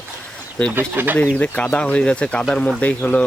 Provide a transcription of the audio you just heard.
তো এই বৃষ্টির মধ্যে এদিক দিয়ে কাদা হয়ে গেছে, কাদার মধ্যেই হলো।